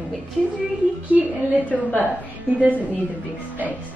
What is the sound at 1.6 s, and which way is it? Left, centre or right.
Speech, left.